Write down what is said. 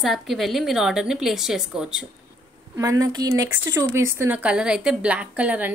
వాట్సాప్కి వెళ్ళి మీరు ఆర్డర్ని ప్లేస్ చేసుకోవచ్చు. మనకి నెక్స్ట్ చూపిస్తున్న కలర్ అయితే బ్లాక్ కలర్ అండి.